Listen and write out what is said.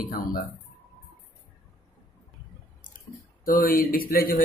दिखाऊंगा। तो ये डिस्प्ले जो है।